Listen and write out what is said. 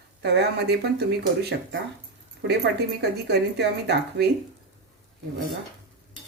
तव्यामध्ये पण तुम्ही करू शकता. पुढे पाठी मी कधी करेन तेव्हा मी दाखवेन. हे बघा.